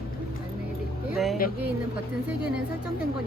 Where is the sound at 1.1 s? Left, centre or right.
Centre.